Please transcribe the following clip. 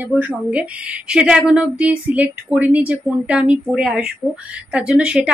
নেবো সঙ্গে, সেটা এখনো অবধি সিলেক্ট করিনি যে কোনটা আমি পরে আসবো, তার জন্য সেটা।